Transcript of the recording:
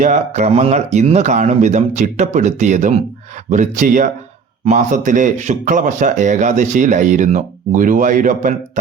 ക്രമങ്ങൾ ഇന്ന് കാണും വിധം ചിട്ടപ്പെടുത്തിയതും വൃശ്ചിക മാസത്തിലെ ശുക്ലപക്ഷ ഏകാദശിയിലായിരുന്നു. ഗുരുവായൂരപ്പൻ.